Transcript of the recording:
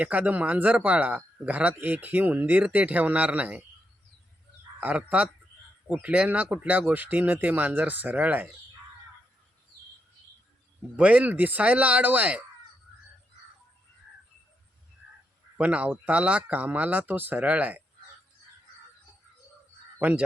एखादं मांजर पाळा, घरात एकही उंदीर ते ठेवणार नाही. अर्थात कुठल्या ना कुठल्या गोष्टीनं ते मांजर सरळ आहे. बैल दिसायला आडवा आहे, पण अवताला कामाला तो सरळ आहे. पण.